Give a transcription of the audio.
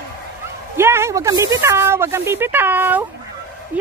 Yay! Huwag kang bibitaw! Huwag kang bibitaw!